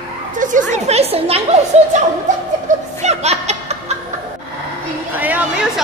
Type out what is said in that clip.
这就是 present，难怪说叫我们大家都下来。哎呀，没有想。